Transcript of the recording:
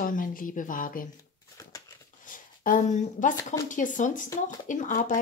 Meine liebe Waage. Was kommt hier sonst noch im